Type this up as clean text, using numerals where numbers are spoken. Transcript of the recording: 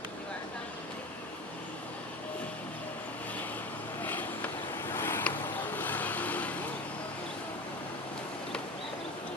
Eu acho que ela.